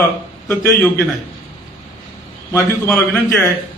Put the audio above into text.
तर ते योग्य नाही. माझी तुम्हाला विनंती आहे.